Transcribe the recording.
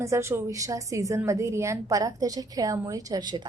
2024च्या सीझनमध्ये रियान पराग त्याच्या खेळामुळे चर्चेत.